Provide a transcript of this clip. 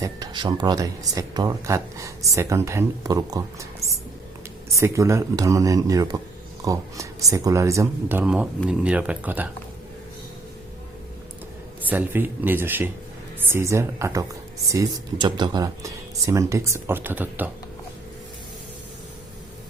Sect সম্প্রদায়, sector খাত, second hand পরোক্ষ, সেকুলার ধর্মনিরপেক্ষ, সেকুলারিজম ধর্ম নিরপেক্ষতা। সেলফি নিজস্বী, সিজার আটক, সিজ জব্দ করা, সিমেন্টিক্স অর্থতত্ত্ব।